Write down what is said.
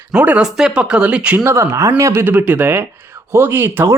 ನೋಡಿ, ರಸ್ತೆ ಪಕ್ಕದಲ್ಲಿ ಚಿನ್ನದ ನಾಣ್ಯ ಬಿದ್ದುಬಿಟ್ಟಿದೆ, ಹೋಗಿ ತಗೊಳ್ಳಿ.